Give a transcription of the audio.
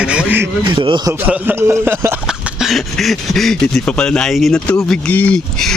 Hindi pa pala nahingi ng tubig eh.